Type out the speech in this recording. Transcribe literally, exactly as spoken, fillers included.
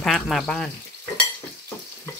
พระมาบ้าน